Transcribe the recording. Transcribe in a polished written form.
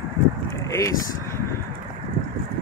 Ace.